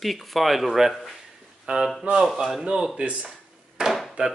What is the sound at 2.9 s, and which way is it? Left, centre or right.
Speech, right.